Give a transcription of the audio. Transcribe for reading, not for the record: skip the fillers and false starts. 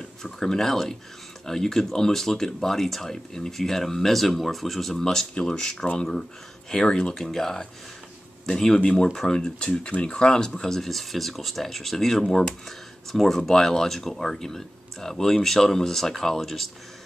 For criminality. You could almost look at body type, and if you had a mesomorph, which was a muscular, stronger, hairy-looking guy, then he would be more prone to committing crimes because of his physical stature. So these are more, it's more of a biological argument. William Sheldon was a psychologist.